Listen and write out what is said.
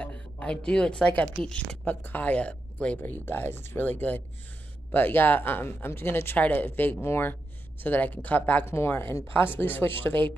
I do. It's like a peach papaya flavor, you guys. It's really good. But yeah, I'm going to try to vape more so that I can cut back more and possibly switch to vape.